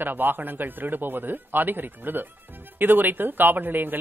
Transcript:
வாகனங்கள் திருடுபோவது அதிகரித்துள்ளது. இதுகுறித்து காவல் நிலையங்களில்.